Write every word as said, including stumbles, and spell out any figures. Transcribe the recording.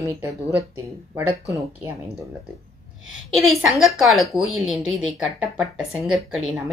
Metre தூரத்தில் வடக்கு நோக்கி அமைந்துள்ளது. இதை சங்ககால கோயில் என்று இதை கட்டப்பட்ட செங்கற்களின்.